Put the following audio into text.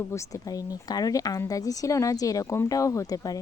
বুঝতে পারিনি, কারোরই আন্দাজই ছিল না যে এরকমটাও হতে পারে।